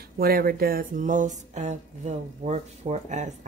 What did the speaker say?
Whatever does most of the work for us.